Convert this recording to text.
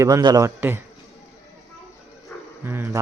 बंद झालं वाटते.